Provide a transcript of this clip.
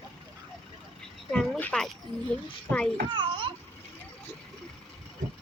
ยังไม่ไป ยังไม่ไป